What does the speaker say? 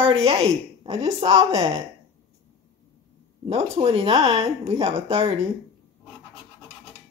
38. I just saw that. No 29. We have a 30.